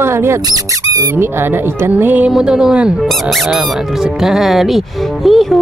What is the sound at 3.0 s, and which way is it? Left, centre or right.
Speech, centre.